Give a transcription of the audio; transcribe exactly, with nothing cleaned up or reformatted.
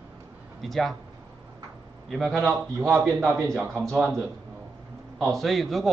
底下有没有看到笔画变大变小？Ctrl 按着，好，所以如果。